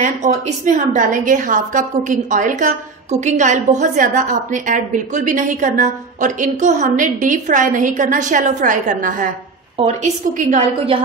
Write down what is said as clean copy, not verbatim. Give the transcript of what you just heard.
और इसमें हम डालेंगे half cup cooking oil का। कुकिंग ऑयल बहुत ज़्यादा आपने ऐड बिल्कुल भी नहीं करना और इनको हमने डीप फ्राई नहीं करना, शैलो फ्राई करना है। और इस कुकिंग ऑयल को यहाँ